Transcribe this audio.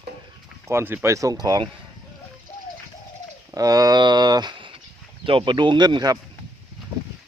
ก่อนสิไปส่งของ เจ้าประดูเงินครับ